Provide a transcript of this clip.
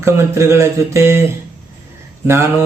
ಮುಖ್ಯಮಂತ್ರಿಗಳ ಜೊತೆ ನಾನು.